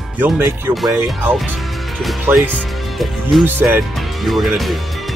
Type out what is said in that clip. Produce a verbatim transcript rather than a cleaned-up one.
You'll make your way out to the place that you said you were gonna do.